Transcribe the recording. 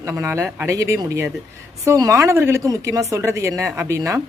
நம்மளால் அடையவே முடியாது. ஸோ மாணவர்களுக்கு முக்கியமாக சொல்கிறது என்ன அப்படின்னா,